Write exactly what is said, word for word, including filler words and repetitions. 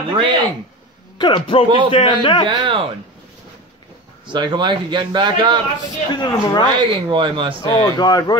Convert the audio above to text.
Ring. Could have broke his damn neck. Down. Psycho Mikey getting back up. Spinning him around. Dragging Roy Mustang. Oh God, Roy.